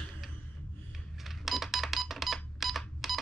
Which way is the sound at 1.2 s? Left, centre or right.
Centre.